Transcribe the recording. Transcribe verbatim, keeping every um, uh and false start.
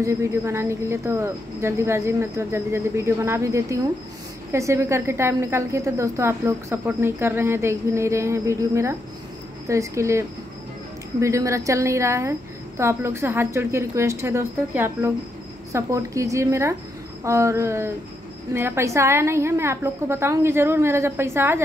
मुझे वीडियो बनाने के लिए, तो जल्दीबाजी मतलब जल्दी जल्दी वीडियो बना भी देती हूँ कैसे भी करके टाइम निकाल के। तो दोस्तों आप लोग सपोर्ट नहीं कर रहे हैं, देख भी नहीं रहे हैं वीडियो मेरा, तो इसके लिए वीडियो मेरा चल नहीं रहा है। तो आप लोग से हाथ जोड़ के रिक्वेस्ट है दोस्तों कि आप लोग सपोर्ट कीजिए मेरा। और मेरा पैसा आया नहीं है, मैं आप लोग को बताऊंगी ज़रूर मेरा जब पैसा आ जाए।